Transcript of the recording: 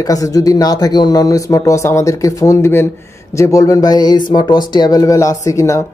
কাছে যদি না থাকে অন্যান্য স্মার্ট ওয়াচ, আমাদেরকে ফোন দিবেন, যে বলবেন ভাই এই স্মার্ট ওয়াচটি অ্যাভেলেবেল আছে কি না।